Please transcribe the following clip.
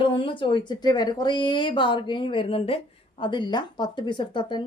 ഒന്ന് ചോദിച്ചിട്ട് വരെ കുറേ ബാർഗെയിൻ വരുന്നുണ്ട്. അതില്ല, 10 പീസ് എടുത്താൽ തന്നെ.